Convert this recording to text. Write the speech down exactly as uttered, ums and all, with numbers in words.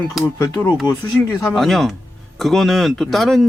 그 별도로 그 수신기 사면 아니요. 그거는 또 다른.